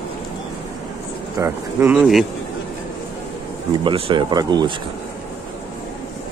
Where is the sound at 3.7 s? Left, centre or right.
Centre.